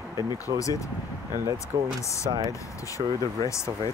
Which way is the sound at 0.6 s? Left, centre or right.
Left.